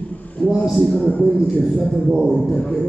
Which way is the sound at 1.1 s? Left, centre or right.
Left.